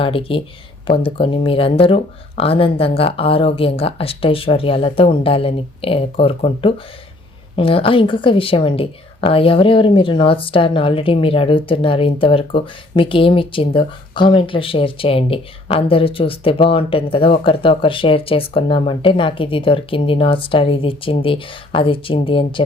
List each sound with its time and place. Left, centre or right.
0.0 s a woman's voice: left